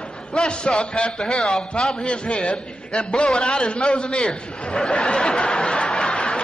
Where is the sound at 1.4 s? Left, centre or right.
Centre.